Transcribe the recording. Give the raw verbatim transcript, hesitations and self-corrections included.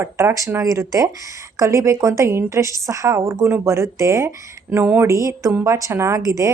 Attraction ಆಗಿರುತ್ತೆ. ಕಲಿಬೇಕು ಅಂತ ಇಂಟ್ರೆಸ್ಟ್ ಸಹ ಅವ್ರಿಗೂ ಬರುತ್ತೆ. ನೋಡಿ, ತುಂಬ ಚೆನ್ನಾಗಿದೆ.